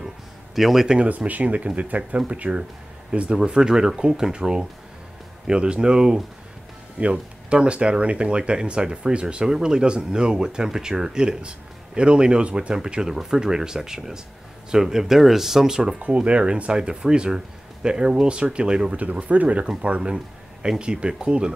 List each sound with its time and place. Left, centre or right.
0.6 s speech: centre
0.8 s speech: right
1.1 s speech: right; by 16.0 s centre
16.0 s speech: right